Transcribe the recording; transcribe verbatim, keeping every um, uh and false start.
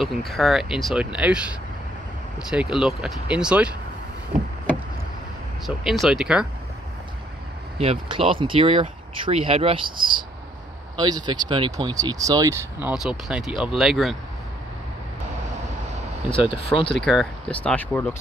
Looking car inside and out. We'll take a look at the inside. So inside the car, you have cloth interior, three headrests, Isofix bounding points each side, and also plenty of legroom. Inside the front of the car, this dashboard looks